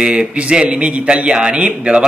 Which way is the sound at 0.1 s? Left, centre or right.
Right.